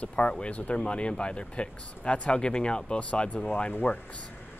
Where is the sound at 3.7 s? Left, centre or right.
Left.